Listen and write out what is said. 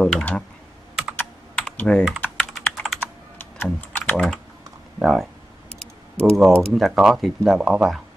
Là H V Thành Quang. Rồi Google chúng ta có thì chúng ta bỏ vào.